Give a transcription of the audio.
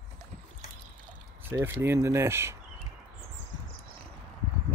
Safely in the net.